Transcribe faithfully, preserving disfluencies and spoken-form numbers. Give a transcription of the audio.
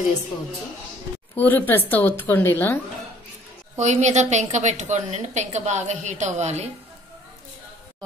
చేసుకోవచ్చు. పూరి ప్రెస్తో ఒత్తుకోండి. ఇలా పొయ్యి మీద పెంక పెట్టుకోండి. పెంక బాగా హీట్ అవ్వాలి.